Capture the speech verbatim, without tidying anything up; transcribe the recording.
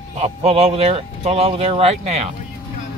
I'll pull over there, pull over there right now.